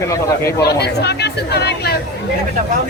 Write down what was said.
তাকে বড় মনে।